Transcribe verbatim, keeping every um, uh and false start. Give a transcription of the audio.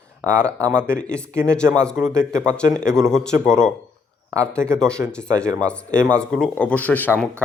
আর আমাদের স্ক্রিনে যে মাছগুলো দেখতে পাচ্ছেন, এগুলো হচ্ছে বড় আট থেকে দশ ইঞ্চি সাইজের মাছ। এই মাছগুলো অবশ্যই শামুক।